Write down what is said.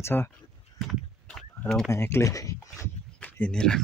छ र म एक्लै हिँडिरहेको।